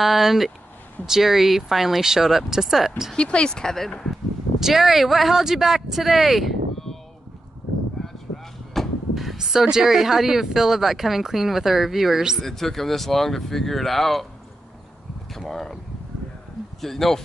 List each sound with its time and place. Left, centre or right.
0.0 s speech: centre
3.2 s speech: left
4.1 s speech: centre
8.7 s a sound: centre
9.5 s speech: centre
12.4 s speech: centre
15.3 s speech: centre
16.8 s speech: centre